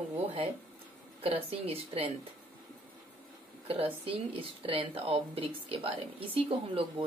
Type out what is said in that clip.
वो है crushing strength of bricks के बारे में। इसी को हम लोग बोल